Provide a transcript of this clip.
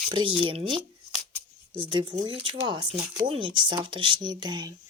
Приємні здивують вас, наповнять завтрашній день.